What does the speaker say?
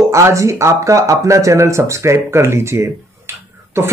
आज ही आपका अपना चैनल सब्सक्राइब कर लीजिए। तो।